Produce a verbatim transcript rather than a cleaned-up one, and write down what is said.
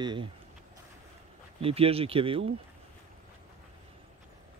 Les pièges qu'il y avait où?